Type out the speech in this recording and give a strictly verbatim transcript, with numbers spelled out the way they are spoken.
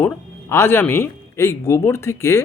আজ আমি এই গোবর থেকে।